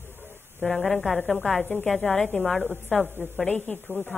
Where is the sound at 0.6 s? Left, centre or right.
Centre.